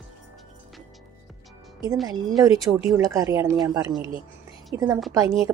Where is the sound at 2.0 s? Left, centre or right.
Centre.